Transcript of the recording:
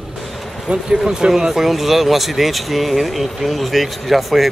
Quando que aconteceu? Foi um acidente em que um dos veículos que já foi